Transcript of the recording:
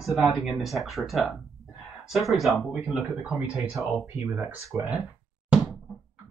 Of adding in this extra term. So for example, we can look at the commutator of p with x squared.